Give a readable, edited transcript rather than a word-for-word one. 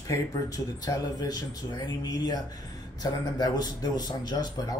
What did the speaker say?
Paper, to the television, to any media, telling them that was unjust. But I